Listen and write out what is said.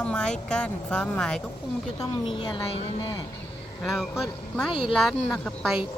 ไม้กั้นความหมายก็คงจะต้องมีอะไรแน่ๆเราก็ไม่รั้นนะคะไป